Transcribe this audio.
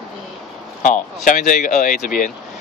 好，下面这一个2a 这边。